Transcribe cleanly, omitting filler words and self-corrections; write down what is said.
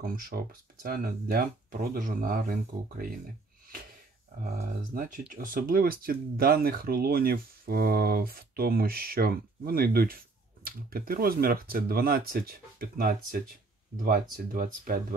Comshop спеціально для продажу на ринку України. Значить, особливості даних рулонів в тому, що вони йдуть в п'яти розмірах: це 12, 15, 20, 25,